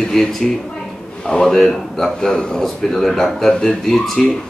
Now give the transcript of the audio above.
দিয়েছি, আমাদের ডাক্তার হসপিটালের ডাক্তারদের দিয়েছি।